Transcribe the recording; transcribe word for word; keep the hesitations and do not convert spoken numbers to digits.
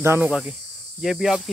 धानुका की। ये भी आपकी।